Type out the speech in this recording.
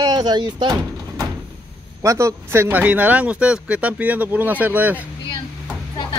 Ahí están. ¿Cuánto se imaginarán ustedes que están pidiendo por una cerda de esa?